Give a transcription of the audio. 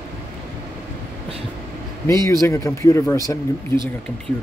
Me using a computer versus him using a computer.